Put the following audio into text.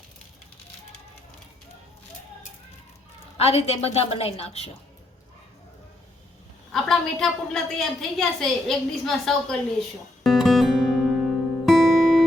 આ રીતે બધા બનાવી નાખશો. આપણા મીઠા પુડલા તૈયાર થઈ ગયા છે. એક ડીશમાં સર્વ કરી લઈશું.